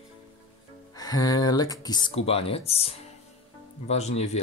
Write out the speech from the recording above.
Lekki skubaniec. Waży niewiele.